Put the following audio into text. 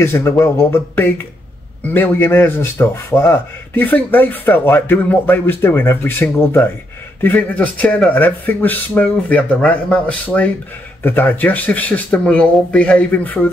In the world, all the big millionaires and stuff like that. Do you think they felt like doing what they was doing every single day? Do you think they just turned out and everything was smooth? They had the right amount of sleep, the digestive system was all behaving through